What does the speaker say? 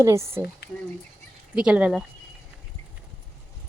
চলে এসছে বিকেলবেলা।